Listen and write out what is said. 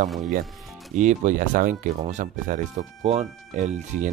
Muy bien. Y pues ya saben que vamos a empezar esto con el siguiente.